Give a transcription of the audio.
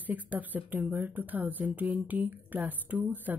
6th of September 2020, Class 2,